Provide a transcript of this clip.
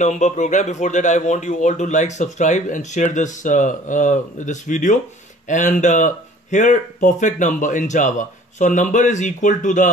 Number program. Before that, I want you all to like, subscribe and share this video. And here, perfect number in Java. So a number is equal to the